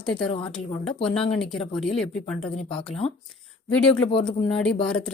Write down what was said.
தரும் ஆற்றல் கொண்ட பொன்னாங்கண்ணி கீரை பொரியல் எப்படி பண்ணுறதுன்னு பார்க்கலாம். வீடியோக்குள்ளே போகிறதுக்கு முன்னாடி பாரத்.